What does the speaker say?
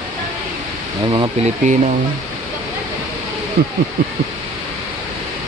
Ay, mga Pilipino.